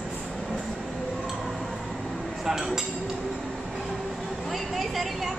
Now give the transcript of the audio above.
Sana. Uy, may sarili.